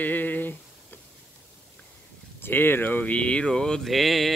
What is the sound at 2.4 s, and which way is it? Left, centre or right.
Speech, left.